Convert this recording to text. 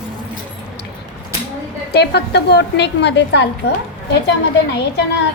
ते फक्त बोटनेकमध्ये चालतं, याच्यामध्ये नाही. याच्यानं.